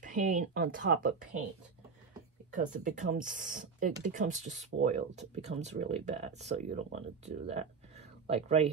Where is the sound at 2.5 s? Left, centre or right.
Right.